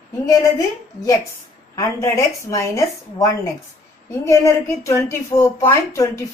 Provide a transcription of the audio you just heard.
இங்க என்னது? X, 100x minus 1x. இங்க என்ன இருக்கு? 24.24.